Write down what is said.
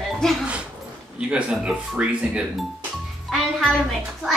You guys ended up freezing it and how to make.